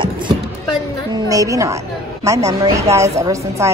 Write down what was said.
Maybe not. My memory, guys, ever since I